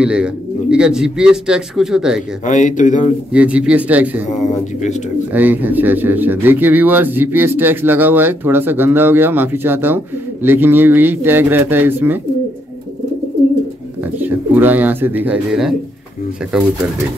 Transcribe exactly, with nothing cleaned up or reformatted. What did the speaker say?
मिलेगा। ये क्या G P S tax कुछ होता है क्या? हाँ ये तो इधर ये G P S tax है। हाँ G P S tax. अरे अच्छा अच्छा अच्छा, देखिए viewers G P S tax लगा हुआ है, थोड़ा सा गंदा हो गया, माफ़ी चाहता हूँ, लेकिन ये वही टैग रहता है इसमें। अच्छा पूरा यहाँ से दिखाई दे रहा है। अच्छा कबूतर देखिए।